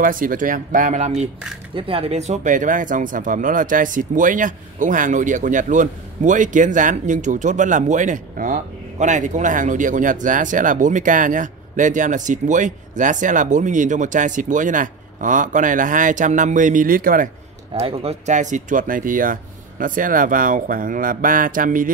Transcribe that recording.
Bác xịt vào cho em 35.000. Tiếp theo thì bên shop về cho bác dòng sản phẩm đó là chai xịt muỗi nhá, cũng hàng nội địa của Nhật luôn. Muỗi kiến rán nhưng chủ chốt vẫn là muỗi này. Đó. Con này thì cũng là hàng nội địa của Nhật, giá sẽ là 40k nhá. Lên cho em là xịt muỗi, giá sẽ là 40.000 cho một chai xịt muỗi như này. Đó, con này là 250 ml các bác này. Đấy, còn có chai xịt chuột này thì nó sẽ là vào khoảng là 300 ml.